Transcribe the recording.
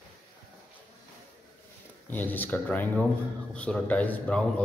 ये जिसका drawing room, खूबसूरत टाइल्स ब्राउन।